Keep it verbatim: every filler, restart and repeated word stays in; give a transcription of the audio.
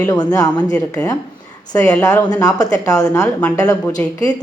வந்து அமைஞ்சிருக்கு. ஸோ எல்லோரும் வந்து நாற்பத்தெட்டாவது நாள் மண்டல பூஜைக்கு.